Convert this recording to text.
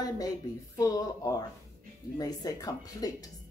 May be full, or you may say complete.